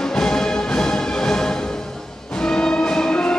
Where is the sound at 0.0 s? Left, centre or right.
Left.